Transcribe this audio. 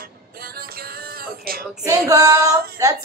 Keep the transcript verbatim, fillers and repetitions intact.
Okay, okay. Sing, girl. That's.